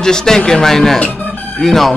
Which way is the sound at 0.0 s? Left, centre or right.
Centre.